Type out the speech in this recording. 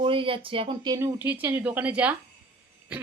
পড়েই যাচ্ছে। এখন টেনে উঠিয়েছি আমি, দোকানে যা।